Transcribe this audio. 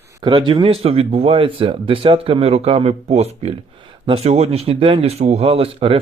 Крадівництво відбувається десятками роками поспіль. На сьогоднішній день лісову галузь.